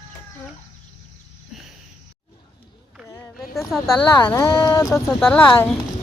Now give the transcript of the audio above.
Peb tuaj txog tab laj na, tuaj txog tab laj.